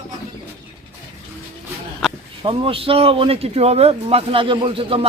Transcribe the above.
সমস্যা অনেক কিছু হবে। মাখনা যে বলছে তো।